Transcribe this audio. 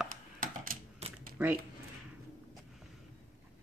Right.